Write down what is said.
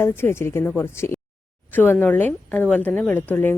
ചതച്ച് വെച്ചിരിക്കുന്ന കുറച്ച് ചുവന്നുള്ളിയും അതുപോലെ തന്നെ വെളുത്തുള്ളിയും.